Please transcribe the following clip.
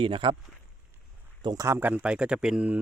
นะครับ ตรงข้ามกันไปก็จะเป็น